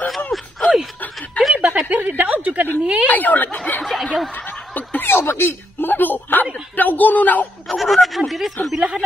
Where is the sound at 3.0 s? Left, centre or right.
Left.